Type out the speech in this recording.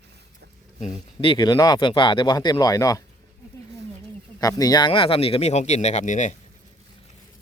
ดีขึ้นแล้วเนาะเฟื่องฟ้าแต่ว่าทันเต็มร้อยเนาะ ครับนี่ยางมาซ้ำนี่ก็มีของกินนะครับนี่เนี่ย